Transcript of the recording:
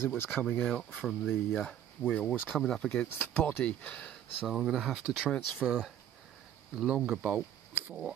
It was coming out from the wheel, was coming up against the body, so I'm going to have to transfer the longer bolt for